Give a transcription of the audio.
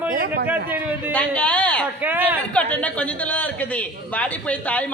எங்கக்கா தேடுவது? தங்க, அக்கா. செம்மீன் கோட்டைன்னா கொஞ்ச தூரம் தான் இருக்குது. வாடி போய் தாய்.